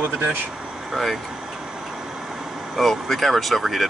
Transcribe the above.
With the dish. Trying. Oh, the camera just overheated.